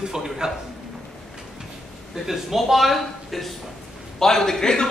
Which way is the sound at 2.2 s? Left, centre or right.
Centre.